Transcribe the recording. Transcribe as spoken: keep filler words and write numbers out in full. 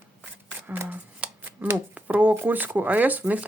Е, Ну, про Курську А Е С в них.